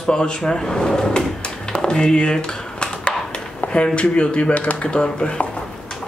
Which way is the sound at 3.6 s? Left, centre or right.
Left.